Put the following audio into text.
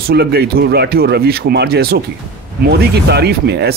सुलग गई ध्रुव राठी और रवीश कुमार जैसों की। मोदी की तारीफ में।